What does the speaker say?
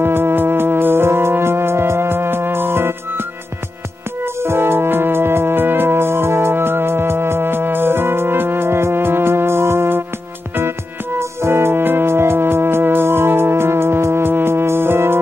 (no speech)